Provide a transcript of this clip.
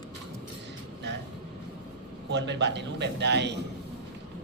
นะ ควรปฏิบัติในรูปแบบใด